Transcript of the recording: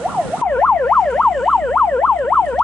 (no speech)